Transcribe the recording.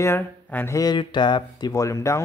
Here and here you tap the volume down.